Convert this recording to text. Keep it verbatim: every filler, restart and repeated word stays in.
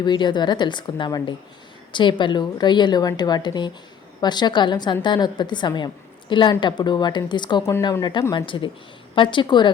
Video ద్వారా తెలుసుకుందామండి. చేపలు, రొయ్యలు వంటి వాటిని వర్షాకాలం సంతానోత్పత్తి సమయం. ఇలాంటప్పుడు వాటిని తీసుకోకుండా ఉండటం మంచిది. పచ్చి కూర.